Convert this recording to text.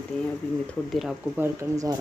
हैं। अभी मैं थोड़ी देर आपको बाहर का नज़ारा।